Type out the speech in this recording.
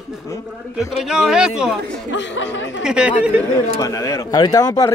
¿Te extrañabas eso? Panadero. Ahorita vamos para